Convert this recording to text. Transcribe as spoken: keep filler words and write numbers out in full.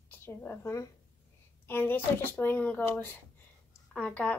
Two of them. And these are just random girls I got.